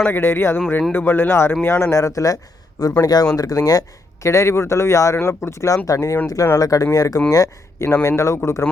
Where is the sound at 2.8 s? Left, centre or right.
Left.